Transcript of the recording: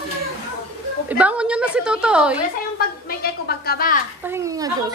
Ibangon nyo na si Totoy. Wala sa yung bag, may eco bag ka ba? Pahingi nga, Diyos.